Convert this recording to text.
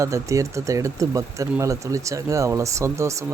அந்த தீர்த்தத்தை எடுத்து பக்தர் மேலே தெளிச்சாங்க. அவ்வளோ சந்தோஷமாக.